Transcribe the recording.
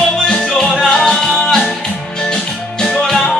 Es llorar, llorar.